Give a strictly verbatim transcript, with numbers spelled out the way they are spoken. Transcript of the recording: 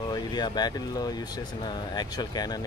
ఇది ఆ బ్యాటిల్లో యూజ్ చేసిన యాక్చువల్ క్యానన్.